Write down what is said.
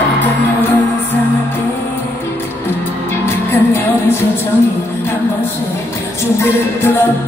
모르는 상황에 가녀린 심청이 한 번씩 주위를 둘러.